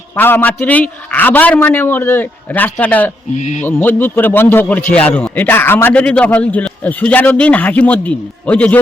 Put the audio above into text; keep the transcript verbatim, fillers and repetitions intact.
পাওয়া মাত্রই আবার মানে ওর রাস্তাটা মজবুত করে বন্ধ করছে। আরও এটা আমাদেরই দখল ছিল। সুজারুদ্দিন, হাকিমুদ্দিন, ওই যে।